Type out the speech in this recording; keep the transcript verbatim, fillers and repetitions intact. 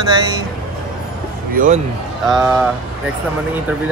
Nay. Yun. Ah, next naman ng interview.